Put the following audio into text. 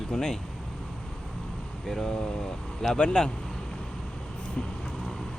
Ko na eh. Pero laban lang.